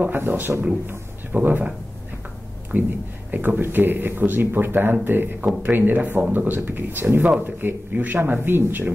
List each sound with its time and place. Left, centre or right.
0.0 s a man's voice: right
2.7 s a man's voice: right